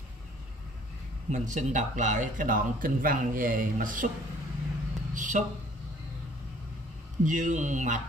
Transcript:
Mình xin đọc lại cái đoạn kinh văn về mạch xúc. Xúc dương mạch.